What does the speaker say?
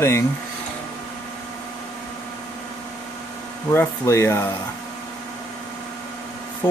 Roughly.